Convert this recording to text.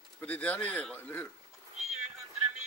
För det är där ni är, va? Eller hur?